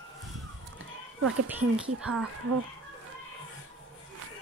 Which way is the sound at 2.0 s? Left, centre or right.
Centre.